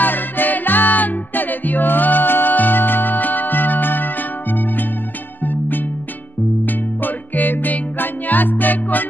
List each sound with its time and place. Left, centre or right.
0.0 s music: left